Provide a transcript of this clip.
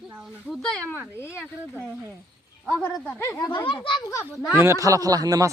হুদাই আমার এই আকরে। হ্যাঁ। নে ফালা ফালা হেনে মাছ।